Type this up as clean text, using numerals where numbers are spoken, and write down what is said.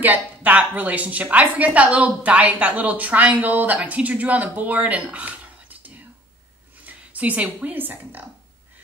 Forget that relationship. I forget that little triangle that my teacher drew on the board, and I don't know what to do. So you say, wait a second though.